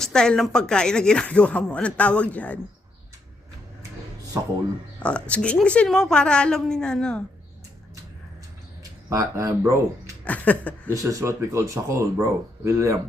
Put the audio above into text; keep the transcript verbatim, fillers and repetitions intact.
Style ng pagkain na ginagawa mo? Anong tawag dyan? Sakol. Oh, sige, Englishin mo para alam ni ano. Pa- uh, bro, this is what we call sakol, bro. William.